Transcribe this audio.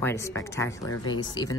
Quite a spectacular vase, even